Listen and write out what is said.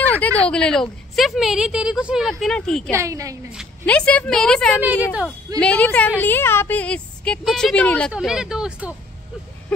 होते दोगले लोग, सिर्फ मेरी तेरी कुछ नहीं लगती ना, ठीक है? नहीं नहीं नहीं नहीं, सिर्फ मेरी फैमिली है, तो मेरी फैमिली है, आप इसके कुछ भी नहीं लगते। मेरे दोस्त हो।